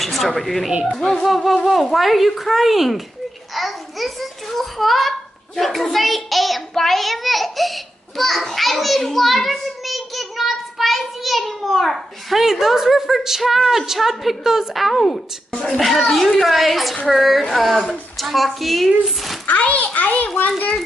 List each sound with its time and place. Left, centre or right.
0.0 s a woman's voice: centre
15.0 s speech: left
15.8 s a child's voice: centre
19.6 s a child's voice: left